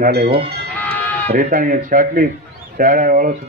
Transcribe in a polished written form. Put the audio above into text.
घाले वो। रेताणी शाटली तयार वाळो।